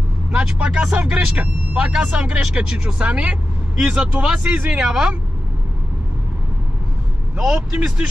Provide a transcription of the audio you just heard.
Значи пак аз съм в грешка. Пак аз съм в грешка, Чичо Сами. И за това се извинявам. Много оптимистично.